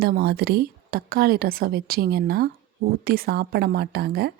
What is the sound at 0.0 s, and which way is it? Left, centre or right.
A woman's voice, right.